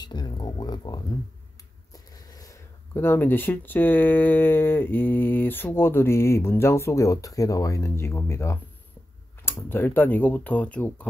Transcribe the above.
되는 거고요, 이건. 그 다음에 이제 실제 이 숙어들이 문장 속에 어떻게 나와 있는지 이겁니다. 자, 일단 이거부터 쭉.